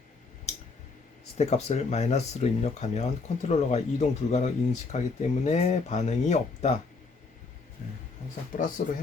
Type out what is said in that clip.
스텝 값을 마이너스로 입력하면 컨트롤러가 이동 불가로 인식하기 때문에 반응이 없다. 항상 플러스로.